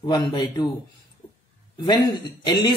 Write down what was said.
1 by 2. When L is